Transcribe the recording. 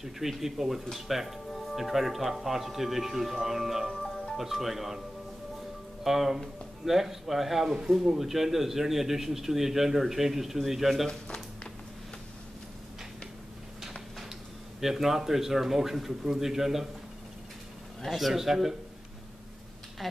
To treat people with respect and try to talk positive issues on what's going on. Next, I have approval of agenda. Is there any additions to the agenda or changes to the agenda? If not, is there a motion to approve the agenda? Is there a second? I